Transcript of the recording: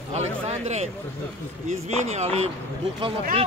Aleksandre, izvini, ali bukvalno.